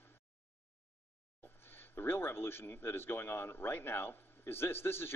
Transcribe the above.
The real revolution that is going on right now is this. This is